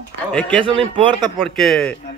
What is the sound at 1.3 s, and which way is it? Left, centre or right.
Speech, centre.